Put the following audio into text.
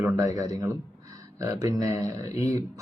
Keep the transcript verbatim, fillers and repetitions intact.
ഉണ്ടായ കാര്യങ്ങളും, പിന്നെ ഈ.